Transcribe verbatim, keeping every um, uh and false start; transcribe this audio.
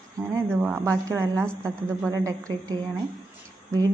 അങ്ങനെ ഇത് ബാക്കിയുള്ള എല്ലാ സ്ഥലത്തും ഇതുപോലെ ഡെക്കറേറ്റ് ചെയ്യണേ. വീഡിയോ.